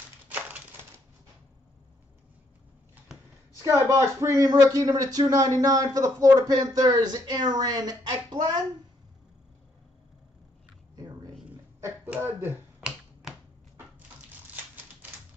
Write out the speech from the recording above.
Skybox Premium Rookie number 299 for the Florida Panthers, Aaron Ekblad. Aaron Ekblad.